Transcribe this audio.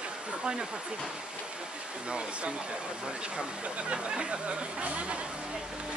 Die Freundin von Zinke. Genau, Zinke. Ich kann mich auch.